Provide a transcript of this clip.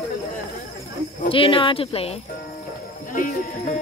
Do you know how to play?